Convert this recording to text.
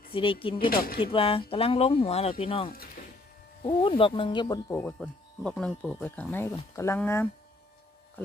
สิได้กินอยู่ดอกคิดว่ากำลังลงหัวแล้วพี่น้อง พูนบอกหนึ่งอยู่บนปลูกไว้พุ่นบอกหนึ่งปลูกไว้ข้างในพุ่นกำลังงาม